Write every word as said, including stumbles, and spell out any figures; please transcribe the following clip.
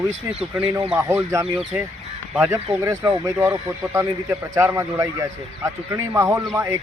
ચોવીસની ચૂંટણીનો માહોલ જામ્યો છે. ભાજપ, કોંગ્રેસના ઉમેદવારો પોતપોતાની રીતે પ્રચારમાં જોડાઈ ગયા છે. આ ચૂંટણી માહોલમાં એક